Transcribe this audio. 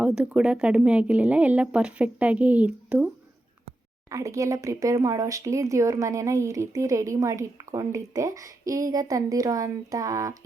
ಯಾವುದು ಕೂಡ ಕಡಿಮೆ ಆಗಿರಲಿಲ್ಲ, ಎಲ್ಲ ಪರ್ಫೆಕ್ಟಾಗೇ ಇತ್ತು. ಅಡುಗೆ ಎಲ್ಲ ಪ್ರಿಪೇರ್ ಮಾಡೋ ಅಷ್ಟರಲ್ಲಿ ದೇವ್ರ ಮನೇನ ಈ ರೀತಿ ರೆಡಿ ಮಾಡಿ ಇಟ್ಕೊಂಡಿದ್ದೆ. ಈಗ ತಂದಿರೋ ಅಂಥ.